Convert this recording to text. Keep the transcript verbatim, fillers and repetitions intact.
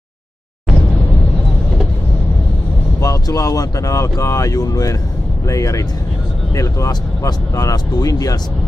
Valtsu lauantaina alkaa A-junnujen playerit. Teillä vastaan astuu Indians.